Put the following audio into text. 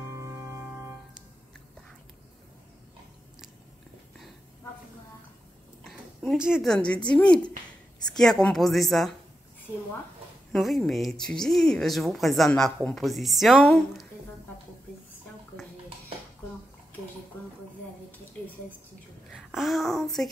J'ai entendu timide. Ce qui a composé ça? C'est moi. Oui, mais tu dis, je vous présente ma composition. Je vous présente ma composition que j'ai composée avec FL Studio. Ah, c'est